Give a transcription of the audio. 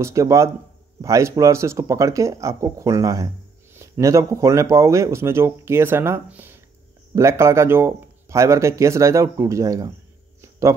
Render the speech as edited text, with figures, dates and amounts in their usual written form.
उसके बाद vice puller से इसको पकड़ के आपको खोलना है, नहीं तो आपको खोलने पाओगे उसमें जो केस है ना, ब्लैक कलर का जो फाइबर का केस रहता है वो टूट जाएगा। तो आप।